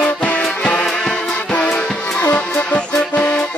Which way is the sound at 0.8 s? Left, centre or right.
Centre.